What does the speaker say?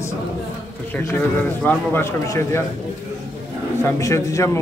Teşekkür ederiz. Var mı başka bir şey diyen? Sen bir şey diyecek misin?